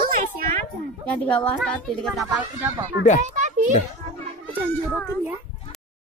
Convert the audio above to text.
Yang di bawah tadi dekat kapal udah apa? Udah. Tadi. Udah. Jangan jorokin ya.